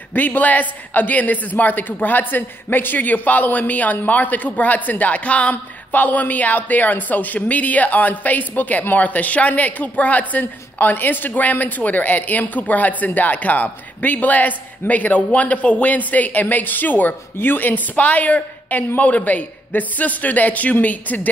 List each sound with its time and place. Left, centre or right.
0.1 s speech: left